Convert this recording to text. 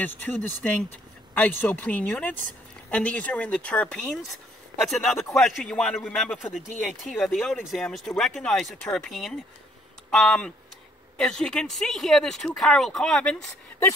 There's two distinct isoprene units, and these are in the terpenes. That's another question you want to remember for the DAT or the OAT exam, is to recognize a terpene. As you can see here, there's two chiral carbons. This